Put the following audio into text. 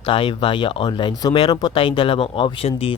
Tayo via online. So meron po tayong dalawang option dito.